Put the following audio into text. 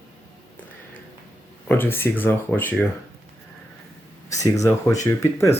Отже, всіх заохочую підписуватися.